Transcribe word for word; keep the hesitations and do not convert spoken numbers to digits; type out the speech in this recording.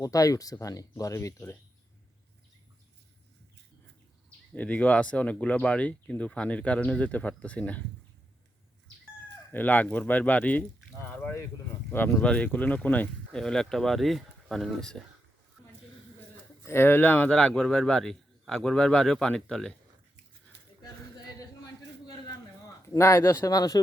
কোথায় উঠছে পানি ঘরের ভিতরে। এদিকেও আছে অনেকগুলো বাড়ি, কিন্তু পানির কারণে যেতে পারতেছি না। এলো আকবর ভাইয়ের বাড়ি। ও আপনার বাড়ি এগুলো না কোনায়? এ হলো একটা বাড়ি পানির নিচে। এ হলো আমাদের আকবর ভাইয়ের বাড়ি। আকবর ভাইয়ের বাড়িও পানির তলে। না, এই দেশের মানুষের।